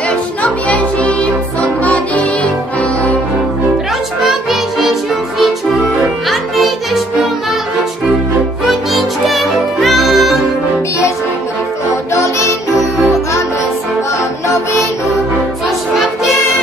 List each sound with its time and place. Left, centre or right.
0.4 s music: centre
4.2 s music: centre
6.2 s music: centre
8.6 s music: centre